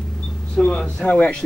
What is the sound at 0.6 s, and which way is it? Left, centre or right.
Speech, centre.